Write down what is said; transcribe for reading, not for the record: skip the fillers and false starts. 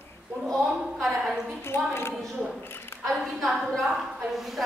Un om care a iubit oamenii din jur, a iubit natura, a iubit.